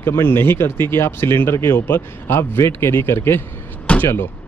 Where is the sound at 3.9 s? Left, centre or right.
Centre.